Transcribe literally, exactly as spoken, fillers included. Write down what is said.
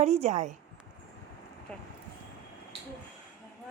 যায়।